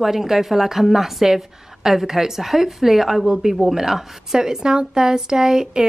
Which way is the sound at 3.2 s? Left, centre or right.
Centre.